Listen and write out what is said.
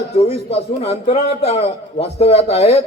24 पासून अंतराळात वास्तव्यात आहेत.